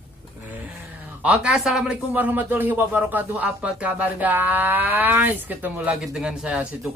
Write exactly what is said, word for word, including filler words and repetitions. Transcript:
Oke, assalamualaikum warahmatullahi wabarakatuh. Apa kabar guys? Ketemu lagi dengan saya Situ.